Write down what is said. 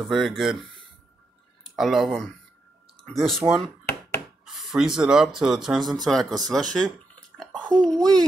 Very good. I love them. This one, freeze it up till it turns into like a slushy. Hooey!